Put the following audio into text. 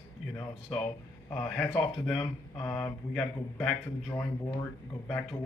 You know, so hats off to them. We got to go back to the drawing board, go back to